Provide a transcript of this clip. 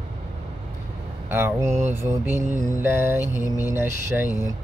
أعوذ بالله من الشيطان.